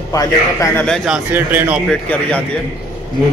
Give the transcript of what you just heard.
Pilot का panel है जहाँ से ट्रेन ऑपरेट करी जाती है।